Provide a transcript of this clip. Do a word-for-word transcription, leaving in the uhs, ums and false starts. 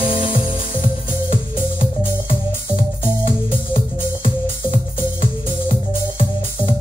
(no speech)